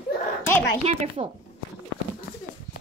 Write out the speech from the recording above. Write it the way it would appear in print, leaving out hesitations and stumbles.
Okay, my hands are full.